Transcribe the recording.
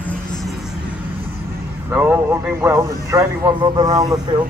They're all holding well. They're trailing one another around the field.